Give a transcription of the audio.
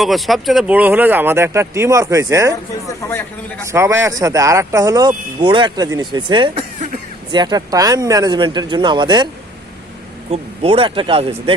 সবচেয়ে বড় হলো যে আমাদের একটা টিম ওয়ার্ক হয়েছে, হ্যাঁ? সবাই একসাথে। আর একটা হলো বড় একটা জিনিস হয়েছে যে একটা টাইম ম্যানেজমেন্টের জন্য আমাদের খুব বড় একটা কাজ হয়েছে।